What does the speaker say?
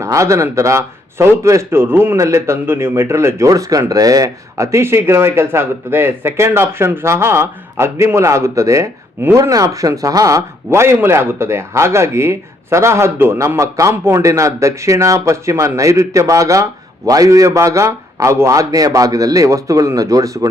ಆದ ನಂತರ south West ರೂಮ್ನಲ್ಲೇ ತಂದು ನೀವು ಮೆಟೀರಿಯಲ್ ಜೋಡಿಸ್ಕೊಂಡ್ರೆ ಅತಿ ಶೀಘ್ರವಾಗಿ ಕೆಲಸ ಆಗುತ್ತದೆ. ಸೆಕೆಂಡ್ ಆಪ್ಷನ್ ಸಹ ಅಗ್ನಿಮೂಲ ಆಗುತ್ತದೆ. ಮೂರನೇ ಆಪ್ಷನ್ ಸಹ ವಾಯುಮೂಲೆ ಆಗುತ್ತದೆ. ಹಾಗಾಗಿ ಸರಹದ್ದು ನಮ್ಮ ಕಾಂಪೌಂಡಿನ ದಕ್ಷಿಣ, ಪಶ್ಚಿಮ, ನೈಋತ್ಯ ಭಾಗ, ವಾಯುವ್ಯ ಭಾಗ ಹಾಗೂ ಆಗ್ನೇಯ ಭಾಗದಲ್ಲಿ ವಸ್ತುಗಳನ್ನು ಜೋಡಿಸಿಕೊಂಡು.